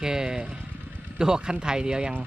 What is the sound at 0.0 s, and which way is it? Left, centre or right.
Speech, centre.